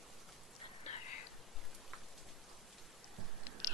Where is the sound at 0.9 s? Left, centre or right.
Left.